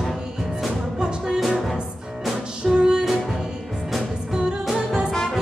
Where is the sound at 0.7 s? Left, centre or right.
Centre.